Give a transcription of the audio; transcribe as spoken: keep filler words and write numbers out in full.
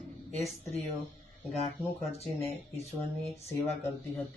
એ સ્ત્રીઓ ગાંઠનું ખર્ચીને ઈશ્વરની સેવા કરતી હતી.